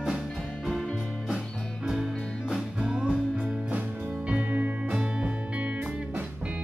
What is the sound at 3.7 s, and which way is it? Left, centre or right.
Music, right.